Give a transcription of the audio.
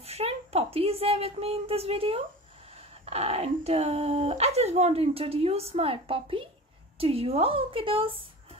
Friend Poppy is there with me in this video, and I just want to introduce my puppy to you all, kiddos.